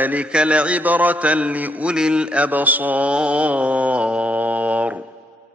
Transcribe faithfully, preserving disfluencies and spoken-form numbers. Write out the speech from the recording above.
ذَلِكَ لَعِبْرَةً لِّأُولِي الْأَبْصَارِ.